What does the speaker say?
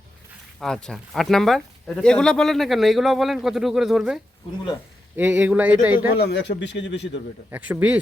আচ্ছা, 8 নাম্বার। এগুলা বলেন না কেন? এগুলো বলেন কতটুকু করে ধরবে? কোনগুলা? এগুলা, এটা এটা বললাম 120 কেজি বেশি ধরবে এটা। 120।